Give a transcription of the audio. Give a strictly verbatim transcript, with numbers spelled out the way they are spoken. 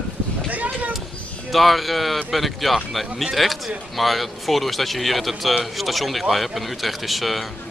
Daar uh, ben ik, ja, nee, niet echt. Maar het voordeel is dat je hier het, het uh, station dichtbij hebt. En Utrecht is uh,